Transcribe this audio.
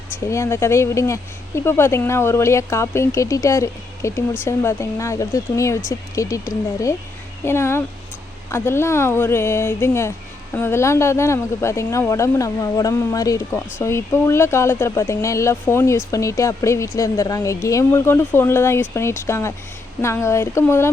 சரி, அந்த கதையை விடுங்க. இப்போ பார்த்தீங்கன்னா ஒரு வழியாக காப்பையும் கெட்டிட்டார். கெட்டி முடிச்சதும் பார்த்தீங்கன்னா அதுக்கடுத்து துணியை வச்சு கெட்டிகிட்டு இருந்தார். ஏன்னா அதெல்லாம் ஒரு இதுங்க, நம்ம விளாண்டா தான் நமக்கு பார்த்திங்கன்னா உடம்பு நம்ம உடம்பு மாதிரி இருக்கும். ஸோ இப்போ உள்ள காலத்தில் பார்த்திங்கன்னா எல்லாம் ஃபோன் யூஸ் பண்ணிவிட்டு அப்படியே வீட்டில் இருந்துடுறாங்க. கேம் கொண்டு ஃபோனில் தான் யூஸ் பண்ணிகிட்ருக்காங்க. நாங்கள் இருக்கும் போதெல்லாம்.